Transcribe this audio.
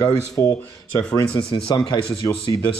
Goes for. So for instance, in some cases, you'll see this.